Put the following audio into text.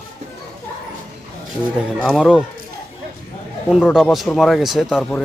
এই দেখেন, আমারও 15টা বছর মারা গেছে, তারপরে।